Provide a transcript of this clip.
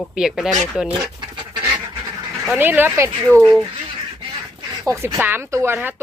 เปียกไปแล้วในตัวนี้ ตอนนี้เหลือเป็ดอยู่ 63 ตัวนะคะ